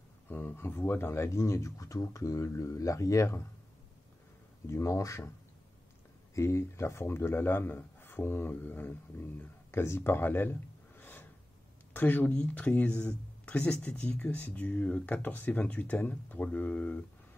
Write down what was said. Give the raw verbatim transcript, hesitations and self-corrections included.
On, on voit dans la ligne du couteau que l'arrière du manche et la forme de la lame font euh, une quasi parallèle. Très joli, très, très esthétique, c'est du quatorze C vingt-huit N pour le,